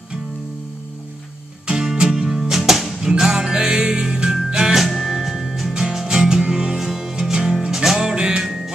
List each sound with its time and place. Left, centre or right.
1.7 s music: centre
3.1 s music: centre
4.7 s music: centre
8.5 s music: centre